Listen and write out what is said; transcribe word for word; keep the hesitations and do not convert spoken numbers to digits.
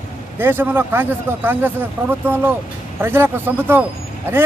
దేశంలో కాంగ్రెస్ కాంగ్రెస్ ప్రభుత్వంలో ప్రజలకు సొమ్ముతో అనేక.